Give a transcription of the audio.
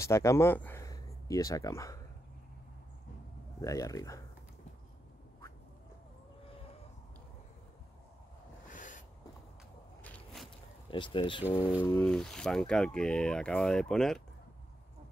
Esta cama y esa cama de ahí arriba. Este es un bancal que acaba de poner.